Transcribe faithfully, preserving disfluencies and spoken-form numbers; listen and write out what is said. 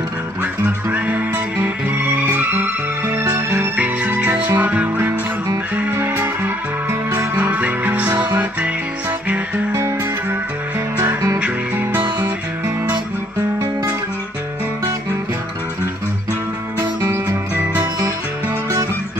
And when the rain beats against my window pane, I'll think of summer days again and dream of you.